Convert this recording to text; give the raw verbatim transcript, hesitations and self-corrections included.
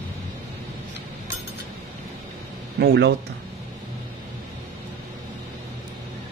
Maulaw ta.